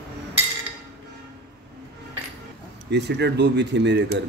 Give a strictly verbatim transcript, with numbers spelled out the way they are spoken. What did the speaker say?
ये सीटर दो भी थे मेरे घर।